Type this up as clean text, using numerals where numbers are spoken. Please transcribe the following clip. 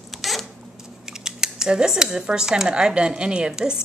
So this is the first time that I've done any of this